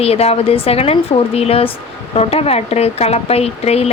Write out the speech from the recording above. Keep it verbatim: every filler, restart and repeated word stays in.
அதாவது second hand four wheelers, rotavator, கலப்பை, trailer.